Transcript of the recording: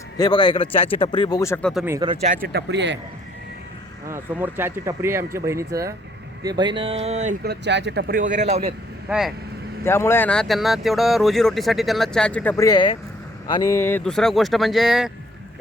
हे बघा, इकडं चहाची टपरी बघू शकता तुम्ही. इकडं चहाची टपरी आहे. हां, समोर चहाची टपरी आहे आमच्या बहिणीचं. ते बहीण इकडं चहाची टपरी वगैरे लावलेत काय, त्यामुळे आहे ना त्यांना तेवढं रोजीरोटीसाठी त्यांना चहाची टपरी आहे. आणि दुसरं गोष्ट म्हणजे.